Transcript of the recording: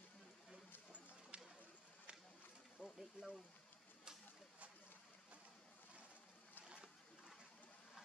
អូដេកឡូ។